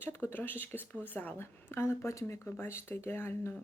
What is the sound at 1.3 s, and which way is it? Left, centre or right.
Speech, left.